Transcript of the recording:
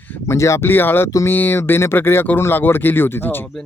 म्हणजे आपली हळद तुम्ही बेने प्रक्रिया करून लागवड केली होती तिची? हो.